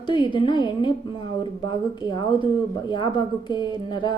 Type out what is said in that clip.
ಮತ್ತು ಇದನ್ನು ಎಣ್ಣೆ ಅವ್ರ ಭಾಗಕ್ಕೆ ಯಾವ ಭಾಗಕ್ಕೆ ನರ.